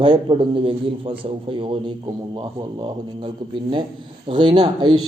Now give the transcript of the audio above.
ഭയപ്പെടുന്നുവെങ്കിൽ ഫസൗഫ യുഗ്നിക്കുമുല്ലാഹു, അള്ളാഹു നിങ്ങൾക്ക് പിന്നെ ഗിന.